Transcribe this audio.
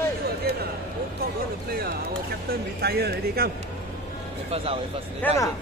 You again ah. Old cock want to play ah. Our captain retire already. Come. Wait first ah, wait first. Can ah?